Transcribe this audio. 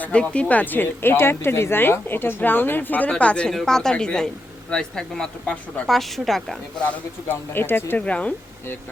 দেখতেই পাচ্ছেন, এটা একটা ডিজাইন, এটা গ্রাউন্ডের ভিতরে পাচ্ছেন পাতা ডিজাইন। প্রাইস থাকবে মাত্র 500 টাকা। 500 টাকা। এরপর আরো কিছু গাউন। এটা একটা গ্রাউন্ড। একটা।